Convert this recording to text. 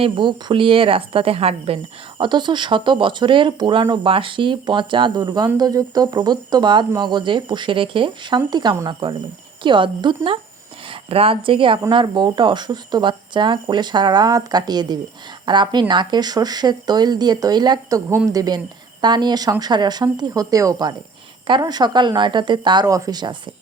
বুক ফুলিয়ে রাস্তাতে হাঁটবেন, অথচ শত বছরের পুরানো বাসি পচা দুর্গন্ধযুক্ত প্রভুত্ববাদ মগজে পুষে রেখে শান্তি কামনা করবেন। কি অদ্ভুত না? রাত জেগে আপনার বউটা অসুস্থ বাচ্চা কোলে সারা রাত কাটিয়ে দেবে, আর আপনি নাকের সর্ষের তৈল দিয়ে তৈলাক্ত ঘুম দেবেন। তা নিয়ে সংসারে অশান্তি হতেও পারে, কারণ সকাল 9টাতে তারও অফিস আছে।